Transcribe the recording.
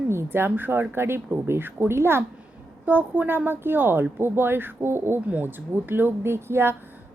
নিজাম সরকারে প্রবেশ করিলাম, তখন আমাকে অল্প বয়স্ক ও মজবুত লোক দেখিয়া।